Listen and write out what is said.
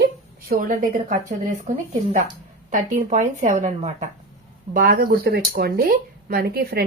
Shoulder దగ్గర ఖర్చు వదిలేసుకుని కింద 13.7 అనమాట. బాగా గుర్తుపెట్టుకోండి. మనకి ఫ్రంట్.